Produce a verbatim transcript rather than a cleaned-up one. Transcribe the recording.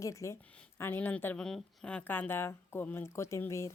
घेतले आणि नंतर मग कांदा, को म्हणजे कोथिंबीर.